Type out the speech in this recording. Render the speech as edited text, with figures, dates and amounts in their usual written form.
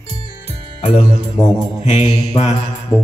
Alo, 1 2 3 4.